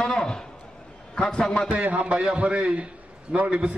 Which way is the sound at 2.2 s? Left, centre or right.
Right.